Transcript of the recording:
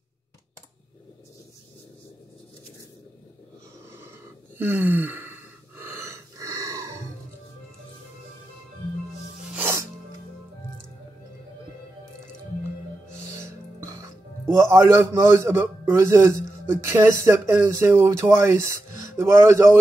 What I love most about rivers is you can't step in the same river twice. The water is always.